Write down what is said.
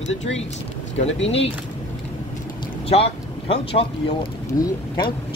The trees. It's going to be neat. Count Chocula.